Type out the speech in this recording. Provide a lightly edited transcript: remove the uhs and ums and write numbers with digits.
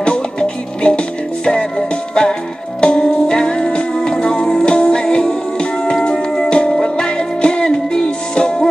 Know you keep me satisfied down on the sand, where life can be so.